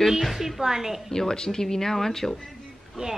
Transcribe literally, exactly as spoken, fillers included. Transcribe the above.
Good. YouTube on it. You're watching T V now, aren't you? Yeah.